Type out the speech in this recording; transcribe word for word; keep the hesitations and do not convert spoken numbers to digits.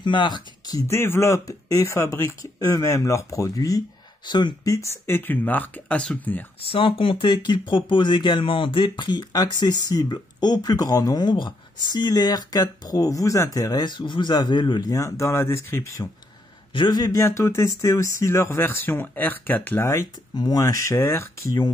Marque qui développe et fabrique eux-mêmes leurs produits, Soundpeats est une marque à soutenir. Sans compter qu'ils proposent également des prix accessibles au plus grand nombre. Si les R quatre Pro vous intéressent, vous avez le lien dans la description. Je vais bientôt tester aussi leur version R quatre Lite, moins chère, qui ont